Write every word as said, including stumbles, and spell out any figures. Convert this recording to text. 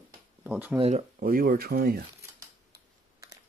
我称在这儿，我一会儿称一下。